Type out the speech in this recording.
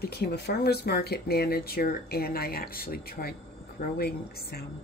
Became a farmer's market manager, and I actually tried growing some.